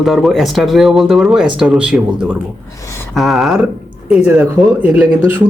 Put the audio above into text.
পারবো, অ্যাস্টার রেও বলতে পারবো, অ্যাস্টার রশ্মিও বলতে পারবো। আর এই যে দেখো, এগুলা কিন্তু।